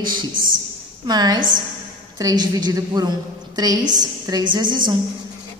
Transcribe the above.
3x. Mais 3 dividido por 1, 3, 3 vezes 1,